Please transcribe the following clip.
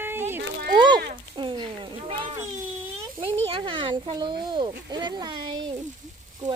อู้ ไม่มีอาหารค่ะลูก ไม่เป็นไร กลัว